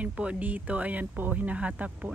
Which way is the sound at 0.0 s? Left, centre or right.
Centre.